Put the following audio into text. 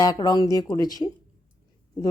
এক রং দিয়ে করেছি।